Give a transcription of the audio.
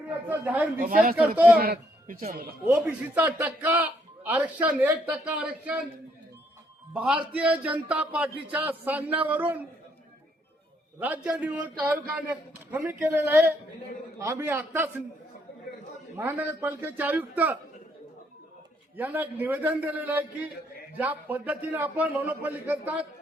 याचा जाहीर निषेध करतो. ओबीसीचा टक्का आरक्षण, 1% आरक्षण भारतीय जनता पार्टीच्या सांगण्यावरून राज्य निवडणूक आयोगाने कमी केलेलं आहे. आम्ही आताच महानगरपालिकेचे आयुक्त यांना एक निवेदन दिलेलं आहे की ज्या पद्धतीने आपण मोनोपॉली करतात.